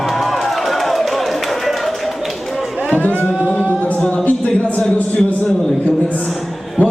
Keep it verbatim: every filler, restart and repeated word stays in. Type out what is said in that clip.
A teraz, moi kochani, to tak zwana integracja gości weselnych, a więc.